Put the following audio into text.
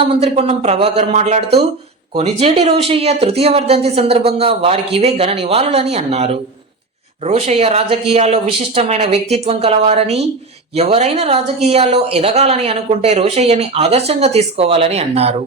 మంత్రి పొన్నం ప్రభాకర్ మాట్లాడుతూ కొణిజేటి రోశయ్య తృతీయ వర్ధంతి సందర్భంగా వారికి ఇవే ఘన నివాళులని అన్నారు. రోశయ్య రాజకీయాల్లో విశిష్టమైన వ్యక్తిత్వం కలవారని, ఎవరైనా రాజకీయాల్లో ఎదగాలని అనుకుంటే రోశయ్యని ఆదర్శంగా తీసుకోవాలని అన్నారు.